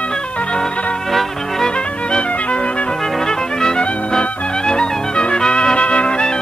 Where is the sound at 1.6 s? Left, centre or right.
Left.